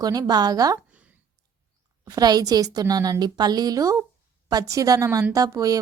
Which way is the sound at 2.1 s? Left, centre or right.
Right.